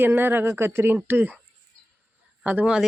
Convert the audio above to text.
என்ன ரக கத்திரின்ட்டு அதுவும் அதே.